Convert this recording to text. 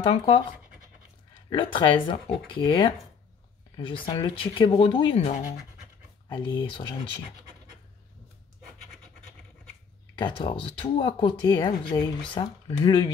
Encore. Le 13, ok. Je sens le ticket bredouille, non. Allez, sois gentil. 14, tout à côté, hein, vous avez vu ça? Le 8.